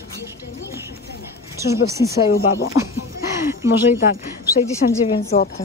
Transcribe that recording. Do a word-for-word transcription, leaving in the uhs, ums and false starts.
Czyżby w Sinsayu, babo? Może i tak. sześćdziesiąt dziewięć złotych.